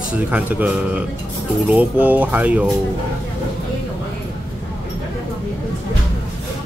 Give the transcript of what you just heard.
试试看这个卤萝卜，还有。